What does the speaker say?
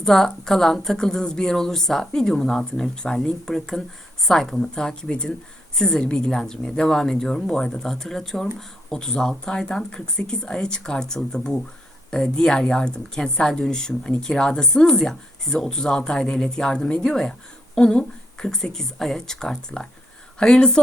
Kalan takıldığınız bir yer olursa videomun altına lütfen link bırakın. Sayfamı takip edin. Sizleri bilgilendirmeye devam ediyorum. Bu arada da hatırlatıyorum. 36 aydan 48 aya çıkartıldı bu diğer yardım. Kentsel dönüşüm. Hani kiradasınız ya, size 36 ay devlet yardım ediyor ya. Onu 48 aya çıkarttılar. Hayırlısı.